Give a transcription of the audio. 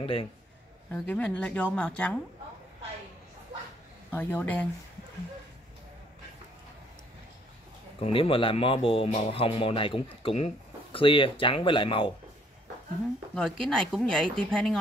Đen. Rồi cái mình lại vô màu trắng. Rồi vô đen. Còn nếu mà làm marble màu hồng, màu này cũng cũng clear trắng với lại màu. Rồi cái này cũng vậy, depending.